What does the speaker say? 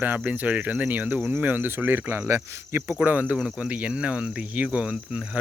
அப்படின்னு சொல்லிட்டு வந்து நீ வந்து உண்மையை வந்து சொல்லியிருக்கலாம்ல. இப்போ கூட வந்து உனக்கு வந்து என்ன வந்து ஈகோ வந்து.